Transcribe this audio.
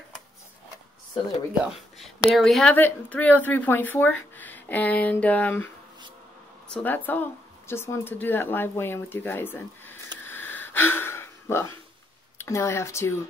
So there we go. There we have it, 303.4. And so that's all. Just wanted to do that live weigh-in with you guys. And well, now I have to